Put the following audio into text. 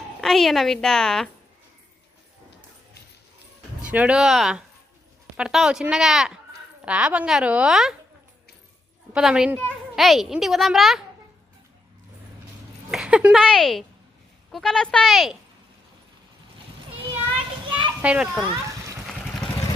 అయ్యో నా బిడ్డ చిన్నోడు, పడతావు చిన్నగా రా బంగారు. పోదాం. ఏయ్, ఇంటికి పోదాం రా. నాయ్, కుక్కలు వస్తాయి. సైడ్ పట్టుకోండి.